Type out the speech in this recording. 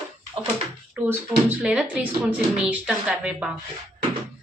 ఒక 2 స్పూన్స్ లేదా 3 స్పూన్స్, ఇది మీ ఇష్టం కరివేపాకు.